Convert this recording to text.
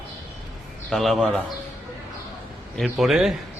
তালা মারা। এরপরে।